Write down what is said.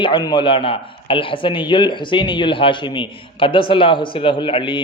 An Maulana Al ஹசனியுல் ஹுசைனியுல் Hashimi கத்தசல்லாஹு சிரஹுல் Aleem.